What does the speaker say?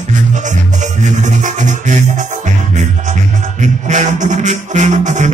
(no speech)